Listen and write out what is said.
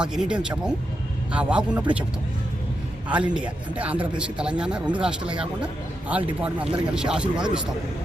మాకు any time చెప్పము, ఆ వాకు ఉన్నప్పుడే చెప్తాం. ఆల్ ఇండియా అంటే ఆంధ్రప్రదేశ్, తెలంగాణ రెండు రాష్ట్రాలే కాకుండా ఆల్ డిపార్ట్మెంట్ అందరం కలిసి ఆశీర్వాదం ఇస్తాం.